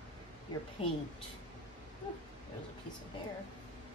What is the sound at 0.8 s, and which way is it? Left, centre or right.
Speech, centre.